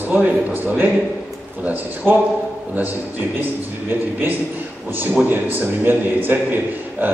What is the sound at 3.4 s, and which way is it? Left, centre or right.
A man's voice, right.